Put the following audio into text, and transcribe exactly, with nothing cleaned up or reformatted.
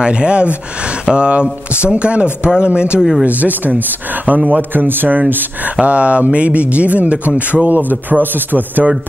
Might have uh, some kind of parliamentary resistance on what concerns uh, maybe giving the control of the process to a third.